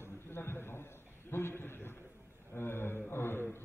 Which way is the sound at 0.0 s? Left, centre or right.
Left.